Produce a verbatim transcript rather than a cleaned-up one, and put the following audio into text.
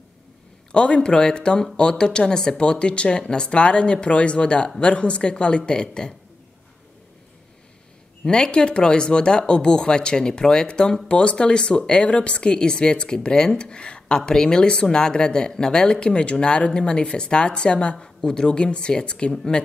Ovim projektom otočane se potiče na stvaranje proizvoda vrhunske kvalitete. Neki od proizvoda obuhvaćeni projektom postali su europski i svjetski brend, a primili su nagrade na velikim međunarodnim manifestacijama u drugim svjetskim metropolama.